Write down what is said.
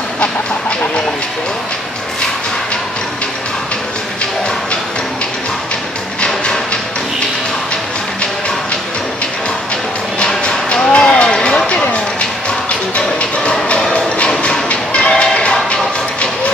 Oh, look at him.